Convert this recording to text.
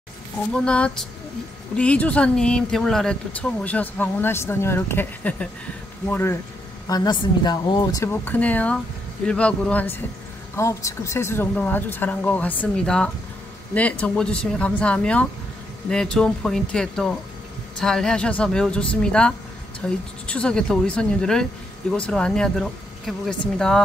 어머나, 우리 이조사님 대물날에 또 처음 오셔서 방문하시더니 이렇게 붕어를 만났습니다. 오, 제법 크네요. 1박으로 한 9급 세수 정도면 아주 잘한 것 같습니다. 네, 정보 주시면 감사하며, 네, 좋은 포인트에 또 잘 하셔서 매우 좋습니다. 저희 추석에 또 우리 손님들을 이곳으로 안내하도록 해보겠습니다.